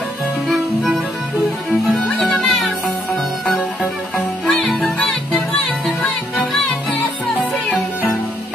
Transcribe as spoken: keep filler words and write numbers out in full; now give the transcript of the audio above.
Un poquito más. Muévete, muévete, muévete, muévete, muévete, eso sí.